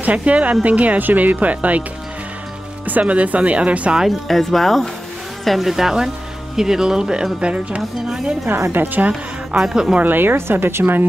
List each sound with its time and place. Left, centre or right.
0.0 s speech: right
2.9 s speech: right
4.3 s speech: centre
7.3 s speech: right
8.5 s a woman's voice: right
9.6 s speech: centre
10.0 s a woman's voice: right